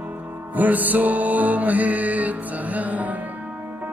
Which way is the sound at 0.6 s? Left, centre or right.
Right.